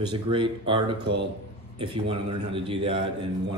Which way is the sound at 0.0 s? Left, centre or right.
Centre.